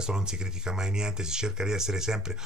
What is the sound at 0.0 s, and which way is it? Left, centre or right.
Speech, centre.